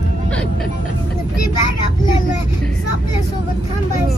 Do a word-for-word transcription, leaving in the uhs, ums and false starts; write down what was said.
ती बॅग आपल्याला आपल्या सोबत थांबायचं.